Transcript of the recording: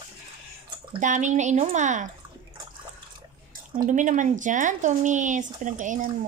Daming nainom ah. Ang dumi naman dyan, Tommy, sa pinagkainan mo.